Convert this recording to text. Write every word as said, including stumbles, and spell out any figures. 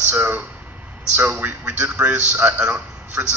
So, so we, we did raise, I, I don't, Fritz.